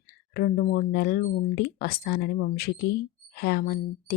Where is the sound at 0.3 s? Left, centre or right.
Left.